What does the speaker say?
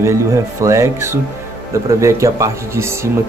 Ver ali o reflexo, dá pra ver aqui a parte de cima.